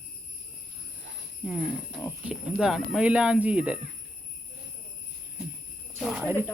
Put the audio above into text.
Okay, ഇതാണ് മൈലാഞ്ചി ഇടൽ.